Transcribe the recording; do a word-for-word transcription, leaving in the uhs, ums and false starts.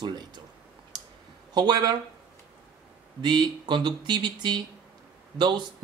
Insulator. However, the conductivity does